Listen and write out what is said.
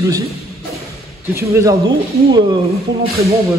Aussi. C'est une réserve d'eau ou pour l'entraînement.